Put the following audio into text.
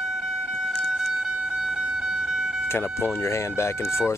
Kind of pulling your hand back and forth.